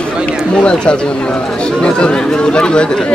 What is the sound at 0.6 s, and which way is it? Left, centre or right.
A man's voice, left.